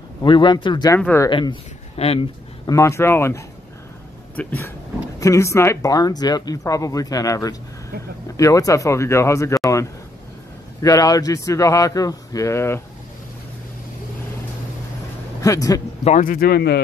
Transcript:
We went through Denver and Montreal, and can you snipe Barnes? Yep, you probably can, average. Yeah, what's up, Fovigo? How's it going? You got allergies too, Gohaku? Yeah. Barnes is doing the